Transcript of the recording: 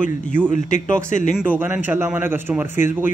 TikTok से linked होगा ना इंशाल्लाह हमारा कस्टमर, फेसबुक।